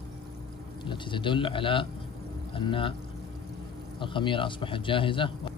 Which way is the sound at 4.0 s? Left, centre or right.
Centre.